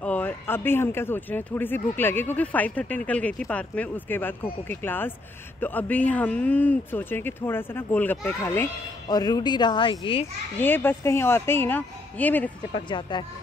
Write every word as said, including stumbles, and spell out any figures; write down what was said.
और अभी हम क्या सोच रहे हैं, थोड़ी सी भूख लगी क्योंकि फाइव थर्टी निकल गई थी पार्क में, उसके बाद खो खो की क्लास। तो अभी हम सोच रहे हैं कि थोड़ा सा ना गोलगप्पे खा लें। और रूडी रहा ये ये बस कहीं आते ही ना ये मेरे से चिपक जाता है।